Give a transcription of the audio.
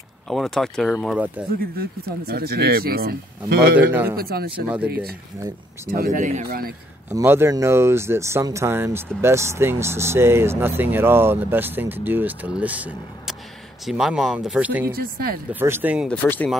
I want to talk to her more about that. Look what's on this other page, Not today, bro. Jason. A mother, no, Look what's on this other some other page. day, right? Some other day. Tell me that ain't ironic. A mother knows that sometimes the best things to say is nothing at all, and the best thing to do is to listen. See, my mom, the first thing That's what you just said. The first thing my